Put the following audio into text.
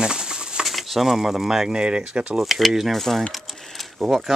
Some of them are the magnetic. It's got the little trees and everything. But what